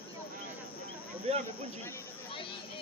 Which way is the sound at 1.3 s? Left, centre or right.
Right.